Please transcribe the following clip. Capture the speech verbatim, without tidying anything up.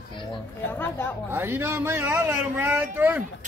Yeah, I had that one. Uh, you know what I mean? I let them ride through.